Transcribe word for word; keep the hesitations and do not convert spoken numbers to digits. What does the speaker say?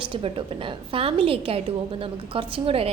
ഇഷ്ടപ്പെട്ടു. പിന്നെ ഫാമിലിയൊക്കെ ആയിട്ട് പോകുമ്പോൾ നമുക്ക് കുറച്ചും കൂടെ ഒരു.